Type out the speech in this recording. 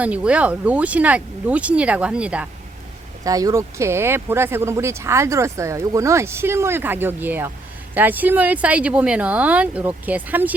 원이고요. 로신이라고 합니다. 자, 요렇게 보라색으로 물이 잘 들었어요. 요거는 실물 가격이에요. 자, 실물 사이즈 보면은 요렇게